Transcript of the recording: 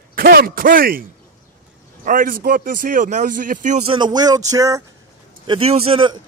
Come clean. All right, let's go up this hill. Now, if you was in a wheelchair, if you was in a...